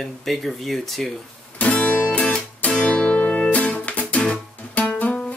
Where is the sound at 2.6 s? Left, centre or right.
Left.